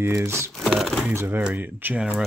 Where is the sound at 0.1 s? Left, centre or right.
Right.